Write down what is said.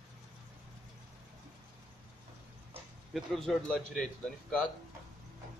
Retrovisor do lado direito danificado.